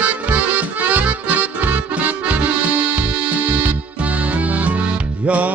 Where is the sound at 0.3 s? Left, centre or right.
Right.